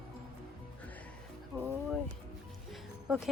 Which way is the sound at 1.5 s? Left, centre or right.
Centre.